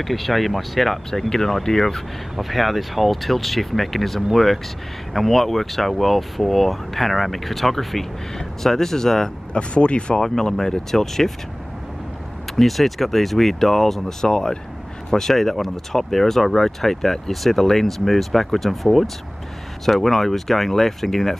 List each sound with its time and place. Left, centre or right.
0.0 s speech: centre
2.3 s speech: centre
9.5 s speech: left
10.2 s speech: centre
12.5 s speech: centre
14.2 s speech: centre